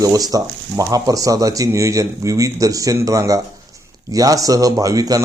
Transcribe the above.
व्यवस्था, महाप्रसादाचे नियोजन, विविध दर्शन रांगा यासह भाविकांना.